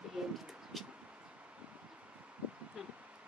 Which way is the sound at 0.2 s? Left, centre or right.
Centre.